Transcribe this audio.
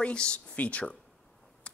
Trace feature.